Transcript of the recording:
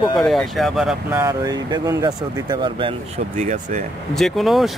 উপকারে আসে। এটা আবার আপনার ওই বেগুন গাছেও দিতে পারবেন, সবজি গাছে, যে কোনো।